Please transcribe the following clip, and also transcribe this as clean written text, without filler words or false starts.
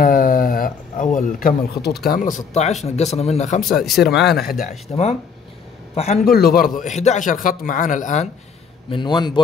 أول كم الخطوط كاملة 16، نقصنا منها 5 يصير معانا 11، تمام. فحنقول له برضو 11 خط معانا الآن من 1.